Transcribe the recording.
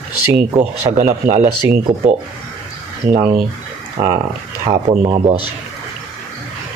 5, sa ganap na alas 5 po ng hapon mga boss.